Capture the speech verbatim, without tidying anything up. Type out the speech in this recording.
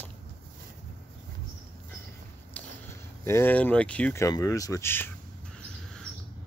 And my cucumbers, which